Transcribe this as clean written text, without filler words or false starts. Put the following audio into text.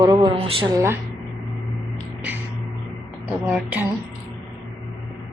বড় বড় মাশাআল্লাহ, কত বড় ঠ্যাং।